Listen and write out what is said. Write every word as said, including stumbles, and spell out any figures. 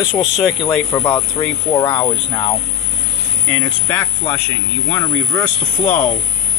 This will circulate for about three, four hours now, and it's back flushing. You want to reverse the flow.